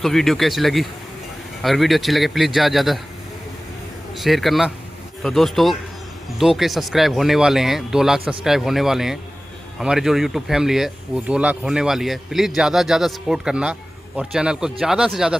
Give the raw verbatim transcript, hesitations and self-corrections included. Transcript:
तो वीडियो कैसी लगी? अगर वीडियो अच्छी लगे प्लीज़ ज़्यादा ज़्यादा शेयर करना। तो दोस्तों दो के सब्सक्राइब होने वाले हैं, दो लाख सब्सक्राइब होने वाले हैं। हमारी जो यूट्यूब फैमिली है वो दो लाख होने वाली है। प्लीज़ ज़्यादा से ज़्यादा सपोर्ट करना और चैनल को ज़्यादा से ज़्यादा।